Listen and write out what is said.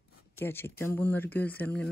Gerçekten bunları gözlemlemek.